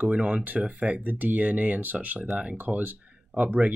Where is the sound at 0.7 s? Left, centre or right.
Right.